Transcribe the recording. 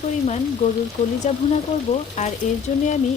পরিমাণ গরুর কলিজা ভুনা করব, আর এর জন্য আমি